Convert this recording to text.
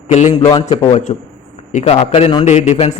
Killing blow అని చెప్పవచ్చు. ఇక అక్కడి నుండి డిఫెన్స్.